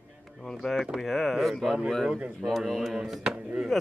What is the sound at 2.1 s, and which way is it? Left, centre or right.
Speech, right.